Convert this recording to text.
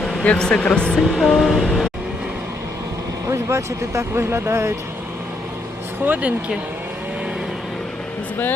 Як все красиво. Ось бачите, так виглядають сходинки.